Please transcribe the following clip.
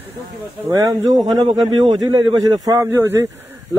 ꯃꯌꯥꯝꯁꯨ ꯍꯣꯠꯅꯕ ꯀꯟꯕꯤꯌꯨ꯫ ꯍꯧꯖꯤꯛ ꯂꯩꯔꯤꯕꯁꯤꯗ ꯐꯥꯔꯝꯁꯤ ꯍꯧꯖꯤꯛ।